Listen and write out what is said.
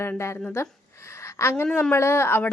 ഉണ്ടായിരുന്നത്. അങ്ങനെ നമ്മൾ അവിടെ.